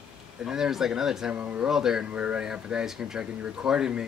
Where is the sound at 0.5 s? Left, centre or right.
Centre.